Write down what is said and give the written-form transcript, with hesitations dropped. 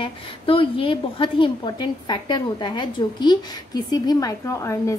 तो ये बहुत ही इंपॉर्टेंट फैक्टर होता है जो कि किसी भी माइक्रो।